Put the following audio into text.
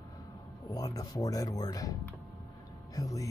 One to Fort Edward. He'll lead.